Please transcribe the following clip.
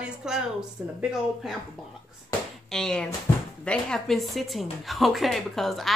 These clothes in a big old pamper box, and they have been sitting, okay, because I